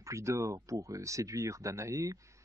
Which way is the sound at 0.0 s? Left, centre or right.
Right.